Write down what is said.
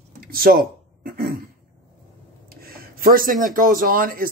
So, first thing that goes on is